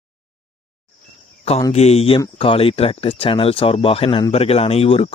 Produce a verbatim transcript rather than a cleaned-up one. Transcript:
காங்கேயம் காலை tractor channel சார்பாக நண்பர்கள் அனைவருக்கும்.